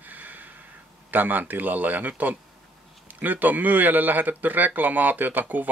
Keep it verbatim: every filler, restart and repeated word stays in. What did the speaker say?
Tämän tilalla. Ja nyt on, nyt on myyjälle lähetetty reklamaatiota kuva.